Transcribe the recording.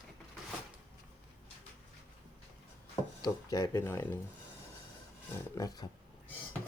ตกใจไปหน่อยหนึ่ง นะครับ